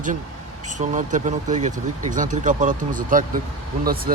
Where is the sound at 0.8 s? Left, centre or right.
Right.